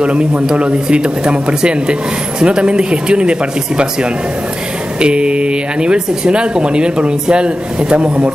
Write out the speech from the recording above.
Lo mismo en todos los distritos que estamos presentes, sino también de gestión y de participación. A nivel seccional como a nivel provincial estamos